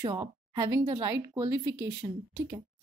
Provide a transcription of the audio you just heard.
Shop having the right qualification, ठीक है।